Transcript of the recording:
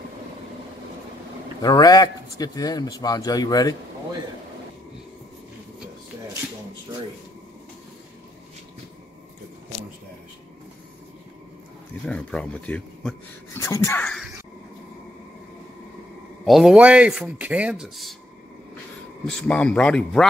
The rack. Let's get to the end, Mr. Bon Joe. You ready? Oh, yeah. Get that stash going straight. Get the corn stash. You don't have a problem with you. What? All the way from Kansas, Mr. Mom Roddy Rock.